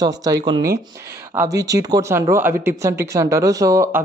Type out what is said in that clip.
వస్తాయి కొన్ని, అవి చీట్ కోడ్స్ అంటారు, అవి tips and tricks అంటారు. సో.